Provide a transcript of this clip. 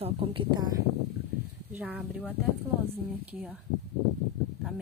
Ó como que tá. Já abriu até florzinha aqui, ó. Tá.